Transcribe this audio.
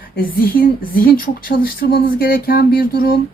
Zihin çok çalıştırmanız gereken bir durum.